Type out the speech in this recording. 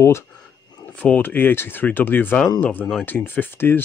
Ford E83W van of the 1950s.